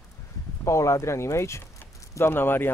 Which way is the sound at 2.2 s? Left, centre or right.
Left.